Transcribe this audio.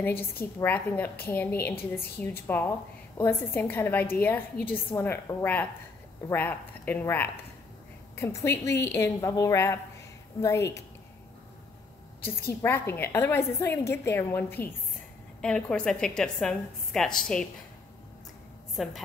And they just keep wrapping up candy into this huge ball. Well, that's the same kind of idea. You just want to wrap, wrap, and wrap. Completely in bubble wrap. Like, just keep wrapping it. Otherwise, it's not going to get there in one piece. And of course, I picked up some Scotch tape, some